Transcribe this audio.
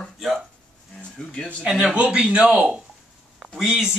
Yep. And who gives a And there will be no Weezy.